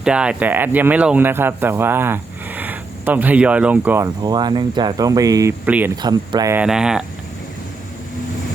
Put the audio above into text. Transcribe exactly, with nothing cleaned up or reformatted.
ได้แต่แอดยังไม่ลงนะครับ แต่ว่า ต้องทยอยลงก่อน เพราะว่าเนื่องจากต้องไปเปลี่ยนคำแปลนะฮะ